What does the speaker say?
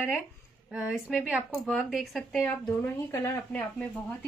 है। इसमें भी आपको वर्क देख सकते हैं आप, दोनों ही कलर अपने आप में बहुत ही।